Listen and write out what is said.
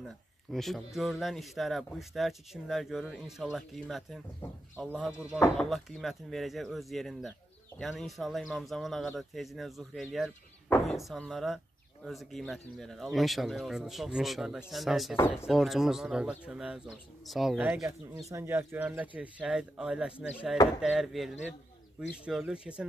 İnşallah. Bu görülən işlərə, bu işlər ki, kimlər görür, inşallah qiymətin, Allaha qurban olum, Allah qiymətini verəcək öz yerində. Yəni inşallah İmam Zaman ağa da tezliklə zuhur eləyər, bu insanlara özü qiymətini verər. Allah İnşallah kömək olsun. Çox sağ ol qardaşım, inşallah. qardaş. Sən də əziyyət Sən sağ ol. çəksən hər zaman, Borcumuzdur qardaş. Allah köməyiniz olsun. Sağ ol qardaş. Həqiqətən insan gəlib görəndə ki, şəhid ailəsinə, şəhidə dəyər verilir, bu iş görülür. Keçən